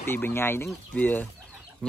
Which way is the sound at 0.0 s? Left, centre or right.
Left.